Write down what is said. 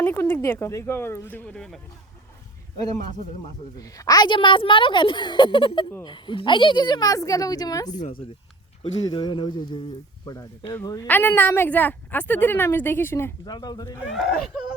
পানি কোন দিক দিয়ে? দেখো আবার উল্টে পড়বে না। ওই যে মাছ আছে, মাছ আছে। এই যে মাছ মারো কেন? এই যে মাছ গেল, ওই যে মাছ। পুঁটি মাছ আছে। ওই যে ওইখানে, ওই যে পড়া আছে। আরে নাম এক যা, আস্তে ধীরে নামিস, দেখি শুনে। জাল টাল ধরে।